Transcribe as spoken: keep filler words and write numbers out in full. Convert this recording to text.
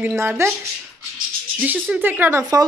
Günlerde. Dişisini tekrardan fal